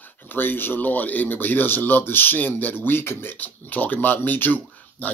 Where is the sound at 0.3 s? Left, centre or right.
Left.